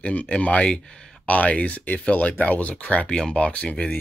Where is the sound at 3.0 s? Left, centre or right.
Centre.